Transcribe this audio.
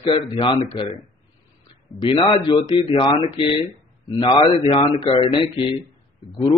कर ध्यान करें। बिना ज्योति ध्यान के नाद ध्यान करने की गुरु।